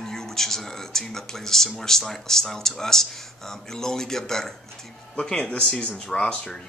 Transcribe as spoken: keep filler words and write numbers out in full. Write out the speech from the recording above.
U, which is a, a team that plays a similar style, style to us. Um, it'll only get better. The team. Looking at this season's roster, you